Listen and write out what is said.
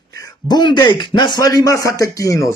Bundek, nasvalimasa te kinos.